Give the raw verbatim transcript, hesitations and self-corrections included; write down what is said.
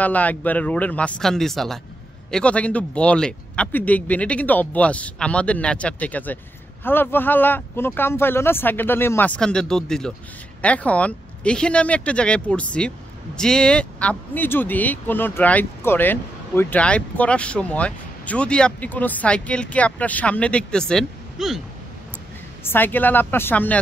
একবারে রোডের মাঝখান দিয়ে চালায়, এ কথা কিন্তু বলে। আপনি দেখবেন এটা কিন্তু অভ্যাস আমাদের নেচার থেকে আছে। হালার পর হালা কোনো কাম পাইলো না, সাইকেলটা নিয়ে মাঝখান দিয়ে দৌড় দিল। এখন এখানে আমি একটা জায়গায় পড়ছি যে আপনি যদি কোনো ড্রাইভ করেন, ওই ড্রাইভ করার সময় যদি আপনি কোনো সাইকেলকে আপনার সামনে দেখতেছেন, হুম, সাইকেল আলা আপনার সামনে।